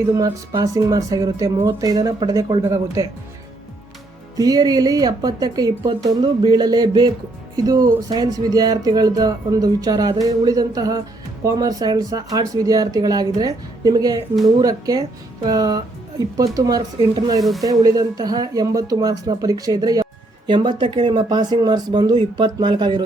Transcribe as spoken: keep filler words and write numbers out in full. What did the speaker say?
Marks passing marks ಆಗಿರುತ್ತೆ. ಮೂವತ್ತೈದನ್ನು ಪಡೆದುಕೊಳ್ಬೇಕಾಗುತ್ತೆ. ಥಿಯರಿಯಲ್ಲಿ ಎಪ್ಪತ್ತಕ್ಕೆ ಇಪ್ಪತ್ತೊಂದು ಬೀಳಲೇಬೇಕು. ಇದು ಸೈನ್ಸ್ ವಿದ್ಯಾರ್ಥಿಗಳದ ಒಂದು ವಿಚಾರ. ಆದರೆ ಉಳಿದಂತಹ commerce and arts ವಿದ್ಯಾರ್ಥಿಗಳಾಗಿದ್ದರೆ ನಿಮಗೆ ನೂರಕ್ಕೆ ಇಪ್ಪತ್ತು ಮಾರ್ಕ್ಸ್ ಇಂಟರ್ನಲ್ ಇರುತ್ತೆ. ಉಳಿದಂತಹ ಎಂಬತ್ತು ಮಾರ್ಕ್ಸ್ನ ಪರೀಕ್ಷೆ ಇದ್ದರೆ ಎಂಬತ್ತಕ್ಕೆ ನಿಮ್ಮ ಪಾಸಿಂಗ್ ಮಾರ್ಕ್ಸ್ ಬಂದು ಇಪ್ಪತ್ನಾಲ್ಕಾಗಿರುತ್ತೆ.